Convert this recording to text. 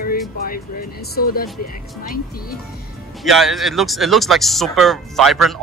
Very vibrant, and so does the X90. Yeah, it looks like super vibrant.